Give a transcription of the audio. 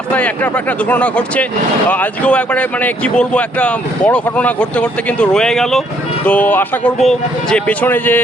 রাস্তায় একটার পর একটা দুর্ঘটনা ঘটছে। আজকেও একবারে মানে কি বলবো, একটা বড় ঘটনা ঘটতে ঘটতে কিন্তু রয়ে গেল। তো আশা করব যে পেছনে যে